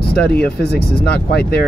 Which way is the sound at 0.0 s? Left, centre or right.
Left.